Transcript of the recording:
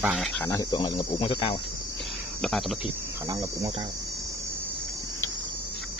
Vàng này, khả năng hiện tượng là ngập úng rất cao. Đất này đất thịt, khả năng ngập úng cao.